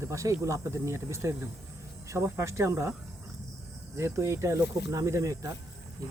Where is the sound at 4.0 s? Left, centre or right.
Right.